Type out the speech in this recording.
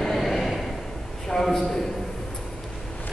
Shall we stand?